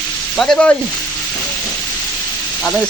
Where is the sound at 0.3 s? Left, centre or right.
Centre.